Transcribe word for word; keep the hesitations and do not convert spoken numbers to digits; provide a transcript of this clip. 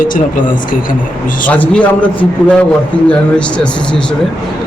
যাচ্ছেন আপনারা আজকে এখানে বিশেষ? আজকে আমরা ত্রিপুরা ওয়ার্কিং জার্নালিস্ট অ্যাসোসিয়েশনের।